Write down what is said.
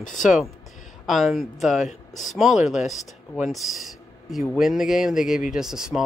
So on the smaller list, once you win the game, they gave you just a small